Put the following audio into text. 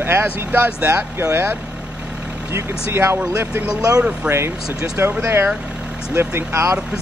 As he does that, go ahead. You can see how we're lifting the loader frame. So just over there, it's lifting out of position.